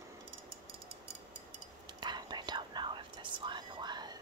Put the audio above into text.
And I don't know if this one was.